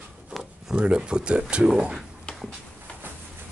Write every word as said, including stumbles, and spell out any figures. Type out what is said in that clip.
Where did I put that tool?